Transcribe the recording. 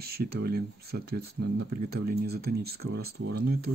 Рассчитывали, соответственно, на приготовление изотонического раствора. Но это